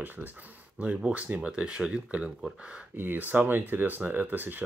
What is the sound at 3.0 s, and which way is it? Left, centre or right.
Speech, right.